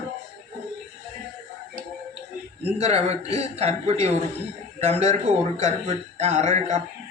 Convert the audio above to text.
இந்த ரவைக்கு கருப்பட்டி ஒரு டம்ளருக்கு ஒரு கருப்பட்டி, அரை கப்.